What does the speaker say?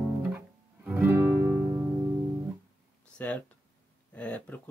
Certo?